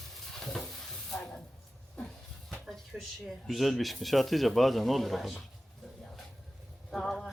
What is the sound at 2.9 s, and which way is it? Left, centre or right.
Speech, centre.